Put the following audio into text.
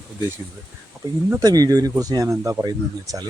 ഉദ്ദേശിക്കുന്നത്. അപ്പോൾ ഇന്നത്തെ വീഡിയോനെ കുറിച്ച് ഞാൻ എന്താ പറയുന്നതെന്ന് വെച്ചാൽ,